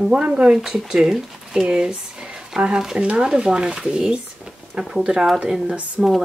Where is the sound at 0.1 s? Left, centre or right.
Right.